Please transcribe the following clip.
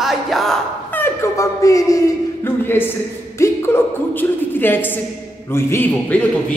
Aia! Ecco bambini, lui essere piccolo cucciolo di T-Rex. Lui vivo, vedo tu.